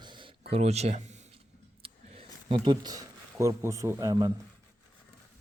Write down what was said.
Коротше, ну тут корпусу МН.